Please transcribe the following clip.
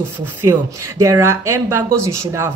Fulfill. There are embargoes you should have.